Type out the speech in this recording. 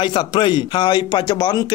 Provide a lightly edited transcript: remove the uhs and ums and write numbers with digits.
សត្វព្រៃ ហើយបច្ចុប្បន្ន។